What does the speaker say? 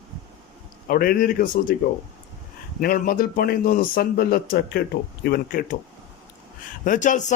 അവിടെ എഴുതിയിരിക്കുന്ന ശ്രദ്ധിക്കോ, നിങ്ങൾ മതിൽ പണിയുന്നു സൻബല്ലത്ത് കേട്ടു. ഇവൻ കേട്ടു. എന്നുവെച്ചാൽ.